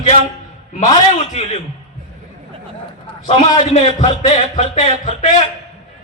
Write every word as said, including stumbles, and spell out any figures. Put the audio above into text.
જ્ઞાન મારે એવું થયું લ્યું. સમાજ મેં ફરતે ફરતે ફરતે.